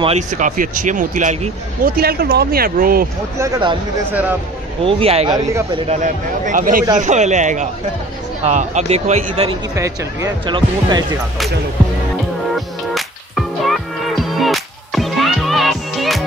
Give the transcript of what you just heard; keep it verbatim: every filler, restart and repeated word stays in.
हमारी इससे काफ़ी अच्छी है मोतीलाल की। मोतीलाल का ब्लॉग नहीं है ब्रो, मोतीलाल का डाल नहीं थे सर आप, वो भी आएगा का पहले डाला है आपने, अब एक का पहले आएगा। हाँ अब देखो भाई इधर इनकी फैज चल रही है, चलो तुमको फैज दिखाता हूँ। चलो।